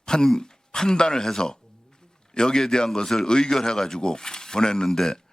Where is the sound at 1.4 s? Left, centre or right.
Left.